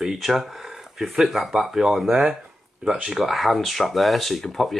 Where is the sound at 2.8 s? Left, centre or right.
Centre.